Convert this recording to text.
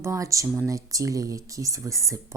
Бачимо на тілі якісь висипання.